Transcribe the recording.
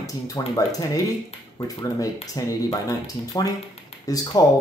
1920 by 1080, which we're going to make 1080 by 1920, is called